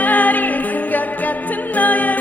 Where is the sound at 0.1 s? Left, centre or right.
Left.